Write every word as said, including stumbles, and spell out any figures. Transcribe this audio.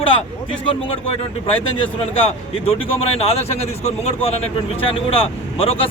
కూడా తీసుకొని ముంగడుకోయేటువంటి ప్రయత్నం చేస్తున్నాను. ఈ దొడ్డి కొమరయ్యను ఆదర్శంగా తీసుకొని ముంగడుకోవాలనేటువంటి విషయాన్ని కూడా మరొక.